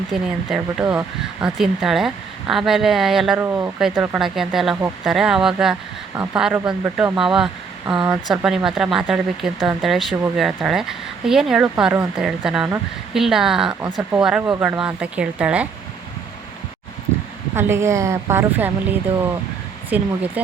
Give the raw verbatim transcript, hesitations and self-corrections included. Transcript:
ತಿಂತೀನಿ ಅಂತ ಹೇಳ್ಬಿಟ್ಟು ತಿಂತಾಳೆ. ಆಮೇಲೆ ಎಲ್ಲರೂ ಕೈ ತೊಳ್ಕೊಳಕ್ಕೆ ಅಂತ ಎಲ್ಲ ಹೋಗ್ತಾರೆ. ಆವಾಗ ಪಾರು ಬಂದುಬಿಟ್ಟು, ಮಾವ ಸ್ವಲ್ಪ ನಿಮ್ಮ ಹತ್ರ ಮಾತಾಡಬೇಕಿತ್ತು ಅಂತೇಳಿ ಶಿವುಗೆ ಹೇಳ್ತಾಳೆ. ಏನು ಹೇಳು ಪಾರು ಅಂತ ಹೇಳ್ತಾನೆ ಅವನು. ಇಲ್ಲ, ಒಂದು ಸ್ವಲ್ಪ ಹೊರಗೆ ಹೋಗೋಣವಾ ಅಂತ ಕೇಳ್ತಾಳೆ. ಅಲ್ಲಿಗೆ ಪಾರು ಫ್ಯಾಮಿಲಿದು ಸೀನ್ ಮುಗೀತೆ.